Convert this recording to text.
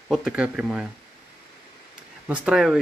Вот такая прямая. Настраиваю.